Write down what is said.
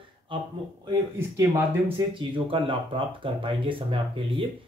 आप इसके माध्यम से चीज़ों का लाभ प्राप्त कर पाएंगे। समय आपके लिए।